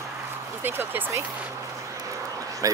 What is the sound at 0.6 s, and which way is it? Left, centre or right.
Speech, right.